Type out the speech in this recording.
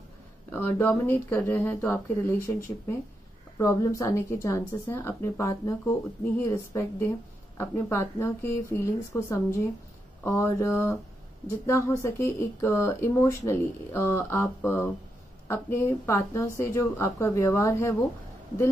Dominate कर रहे हैं तो आपके रिलेशनशिप में प्रॉब्लम्स आने के चांसेस हैं। अपने पार्टनर को उतनी ही रिस्पेक्ट दें, अपने पार्टनर के फीलिंग्स को समझें और जितना हो सके एक इमोशनली आप अपने पार्टनर से जो आपका व्यवहार है वो दिल।